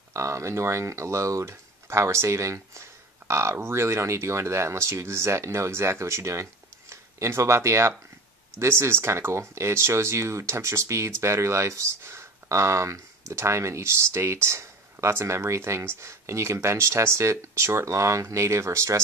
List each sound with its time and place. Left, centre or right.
0.1 s speech: right